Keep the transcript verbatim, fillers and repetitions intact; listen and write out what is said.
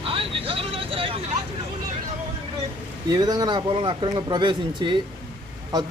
ఈ విధంగా నా పొలంలో అక్రమంగా ప్రవేశించి.